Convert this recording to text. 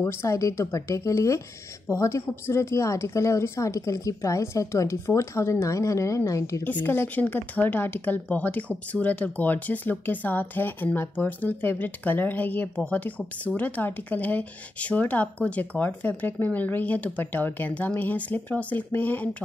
Four sided दुपट्टे के लिए। बहुत ही खूबसूरत ये आर्टिकल है और इस आर्टिकल की प्राइस है 24,990 रुपीज़। इस कलेक्शन का थर्ड आर्टिकल बहुत ही खूबसूरत और गॉर्जियस लुक के साथ है and my personal favourite colour है। ये बहुत ही खूबसूरत आर्टिकल है। शर्ट आपको जैकॉर्ड फैब्रिक में मिल रही है, दुपट्टा ऑर्गेन्जा में है, slip raw silk में है एंड।